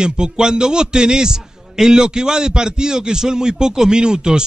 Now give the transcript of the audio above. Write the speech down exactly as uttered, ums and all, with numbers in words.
Tiempo. Cuando vos tenés en lo que va de partido, que son muy pocos minutos,